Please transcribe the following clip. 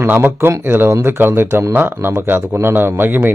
நமக்கும் இதில் வந்து கலந்துக்கிட்டோம்னா நமக்கு அதுக்குண்டான மகிமை.